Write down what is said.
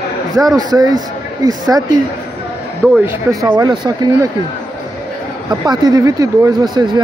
06 e 72. Pessoal, olha só que lindo aqui. A partir de 22 vocês vêm.